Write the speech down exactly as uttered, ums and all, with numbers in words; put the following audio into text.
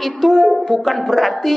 Itu bukan berarti.